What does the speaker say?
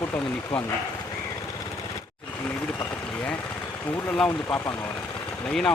கூட்டம் வந்து நிற்குவாங்க. எங்கள் வீடு பக்கத்துலேயே ஊர்லலாம் வந்து பார்ப்பாங்க அவரை. லைனாக.